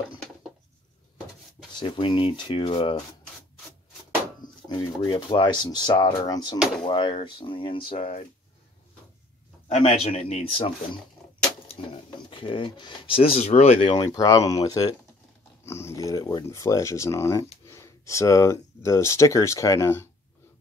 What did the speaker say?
See if we need to maybe reapply some solder on some of the wires on the inside. I imagine it needs something. Okay, so this is really the only problem with it. Let me get it where the flash isn't on it. So the stickers kind of